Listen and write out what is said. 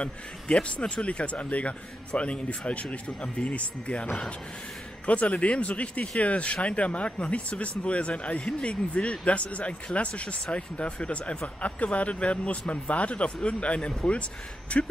Gaps natürlich als Anleger vor allen Dingen in die falsche Richtung am wenigsten gerne hat. Trotz alledem, so richtig scheint der Markt noch nicht zu wissen, wo er sein Ei hinlegen will. Das ist ein klassisches Zeichen dafür, dass einfach abgewartet werden muss. Man wartet auf irgendeinen Impuls.